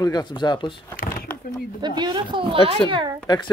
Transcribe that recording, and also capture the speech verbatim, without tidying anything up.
We got some Zappas. The beautiful liar. X.